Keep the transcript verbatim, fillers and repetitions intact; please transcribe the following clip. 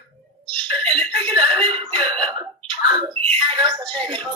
Ele está que la. Ah, no,